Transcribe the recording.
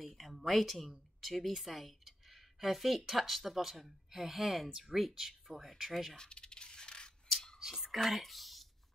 And waiting to be saved. Her feet touch the bottom, her hands reach for her treasure. She's got it.